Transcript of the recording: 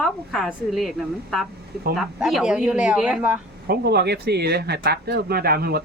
ผู้ขาซื้อเลขน่ะมันตับ ผม ตับ ตัดเดียวอยู่แล้วแม่นบ่ ผมก็บอก FC เลยให้ตัดเด้อมาดามให้ว่า